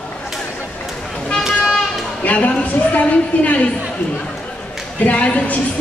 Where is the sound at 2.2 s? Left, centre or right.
Left.